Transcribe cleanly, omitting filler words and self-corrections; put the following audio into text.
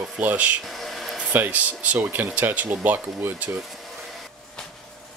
A flush face so we can attach a little block of wood to it.